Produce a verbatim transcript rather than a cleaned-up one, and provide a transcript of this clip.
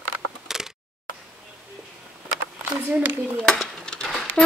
We're doing a video.